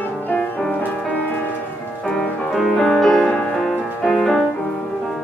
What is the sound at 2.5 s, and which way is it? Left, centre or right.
Music, centre.